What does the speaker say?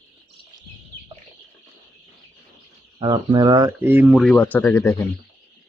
আর আপনারা এই মুরগি বাচ্চাটাকে দেখেন।